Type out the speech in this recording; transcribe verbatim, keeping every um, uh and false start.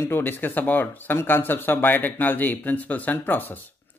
To discuss about some concepts of biotechnology principles and process.